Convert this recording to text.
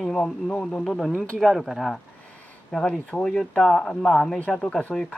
今どんどんどんどん人気があるから、やはりそういった、まあ、アメ車とかそういう。